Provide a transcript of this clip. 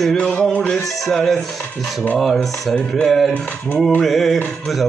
Le ronge et salé, soit le sel pleine, brûlé, vous.